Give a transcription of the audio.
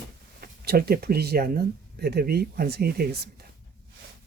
절대 풀리지 않는 매듭이 완성이 되겠습니다.